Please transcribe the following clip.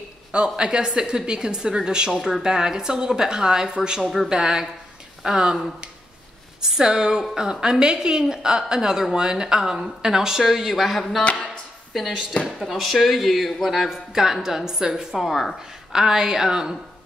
Well, I guess it could be considered a shoulder bag. It's a little bit high for a shoulder bag. So I'm making another one, and I'll show you. I have not finished it, but I'll show you what I've gotten done so far. I